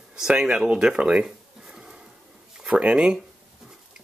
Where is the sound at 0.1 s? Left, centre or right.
Centre.